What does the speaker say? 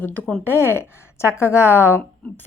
రుద్దుకుంటే చక్కగా.